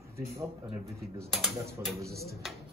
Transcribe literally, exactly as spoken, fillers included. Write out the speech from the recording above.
Everything up and everything is down. That's for the resistance.